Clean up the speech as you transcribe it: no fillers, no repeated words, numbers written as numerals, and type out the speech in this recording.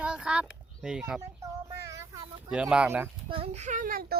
ครับ นี่ครับ มันโตมาค่ะมันก็ เยอะมากนะ เหมือนถ้ามันโต